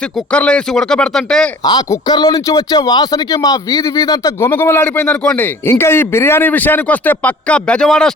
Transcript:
కుక్కర్లో వేసి ఉడకబెడతంటే ఆ కుక్కర్లో నుంచి వచ్చే వాసనకి మా వీధి వీధంతా గుమగుమలాడిపోయింది అనుకోండి. ఇంకా ఈ బిర్యానీ విషయానికి వస్తే పక్కా బెజవాడ.